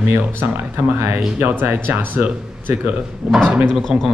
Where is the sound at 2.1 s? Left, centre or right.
Right.